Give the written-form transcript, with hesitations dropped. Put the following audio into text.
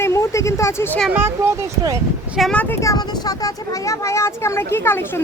এই মুহূর্তে কিন্তু আছে শ্যামা ক্লথ স্টোরে। শ্যামা থেকে আমাদের সাথে আছে ভাইয়া। ভাইয়া, আজকে আমরা কি কালেকশন?